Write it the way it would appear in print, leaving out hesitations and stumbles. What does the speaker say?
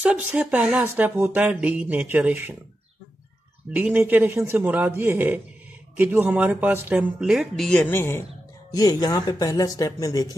सबसे पहला स्टेप होता है डीनेचरेशन। डीनेचरेशन से मुराद ये है कि जो हमारे पास टेम्पलेट डीएनए है, ये यहाँ पे पहला स्टेप में देखें।